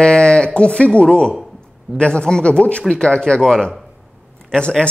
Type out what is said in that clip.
Configurou dessa forma que eu vou te explicar aqui agora, essa